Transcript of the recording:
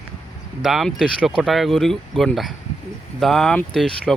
দাম 23 লক্ষ টাকা করে গন্ডা, দাম 23 লক্ষ।